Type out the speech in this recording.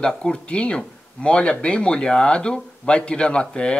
Curtinho, molha bem molhado, vai tirando a terra.